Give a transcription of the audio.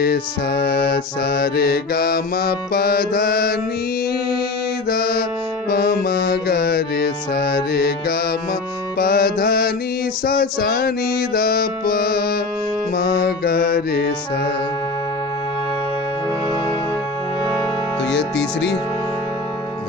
सा सा रे गा मा प ध नी ध प म ग रे सा रे गा मा प ध नी सा सा नी ध प म ग रे सा। तो ये तीसरी।